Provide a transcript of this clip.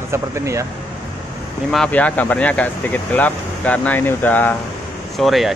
Seperti ini ya. Ini maaf ya, gambarnya agak sedikit gelap karena ini udah sore ya.